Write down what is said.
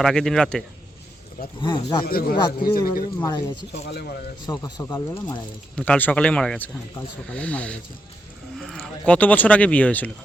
তার আগের দিন রাতে? হ্যাঁ, রাত্রে এবারে মারা গেছে। সকালবেলা মারা গেছে। কাল সকালেই মারা গেছে। হ্যাঁ, কাল সকালে মারা গেছে। কত বছর আগে বিয়ে হয়েছিল?